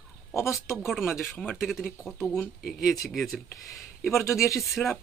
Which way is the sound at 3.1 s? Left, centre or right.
Centre.